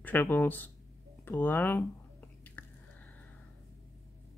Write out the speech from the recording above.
Trebles below.